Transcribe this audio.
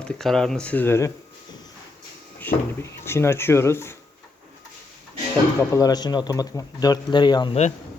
Artık kararını siz verin. Şimdi bir içini açıyoruz. Tabii kapılar açınca otomatik dörtleri yandı.